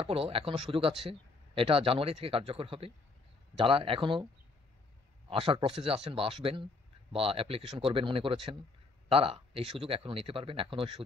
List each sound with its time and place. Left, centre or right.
0.0 s speech: right
5.3 s speech: right